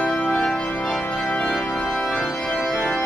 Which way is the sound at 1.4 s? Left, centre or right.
Centre.